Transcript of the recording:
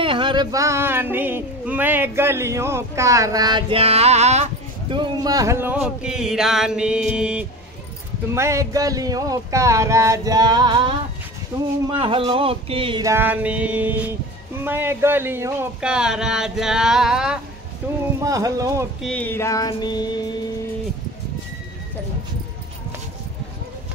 मेहरबानी, मैं गलियों का राजा तू महलों की रानी। मैं गलियों का राजा तू महलों की रानी, मैं गलियों का राजा तू महलों की रानी।